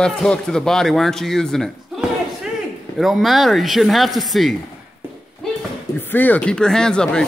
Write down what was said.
Left hook to the body. Why aren't you using it? I can't see. It don't matter. You shouldn't have to see. You feel. Keep your hands up.